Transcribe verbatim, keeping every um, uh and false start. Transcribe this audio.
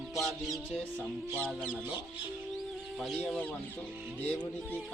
సంపాదించే సంపాదనలో పదియవ వంతు దేవునికి.